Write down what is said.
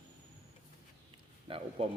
Nah, upama.